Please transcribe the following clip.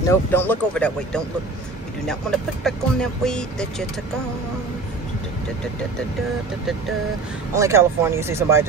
Nope, don't look over that weight. Don't look. You do not want to put back on that weight that you took off. Da, da, da, da, da, da, da, da. Only California, you see somebody.